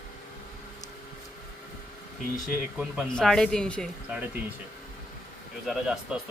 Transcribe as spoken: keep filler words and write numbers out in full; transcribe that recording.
तीनशे एकोणपन्नास. साडेतीनशे. साडेतीनशे. ह्यो जरा जास्त असतो.